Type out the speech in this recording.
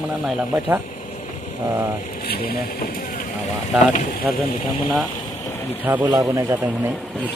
नायलांबाय था। बेनो माबा दा ट्रेक्टरजों बिथांमोना इथाबो लाबोनाय जादों हनै।